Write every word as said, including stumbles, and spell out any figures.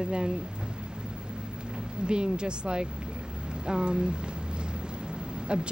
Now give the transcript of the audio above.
Than being just like um,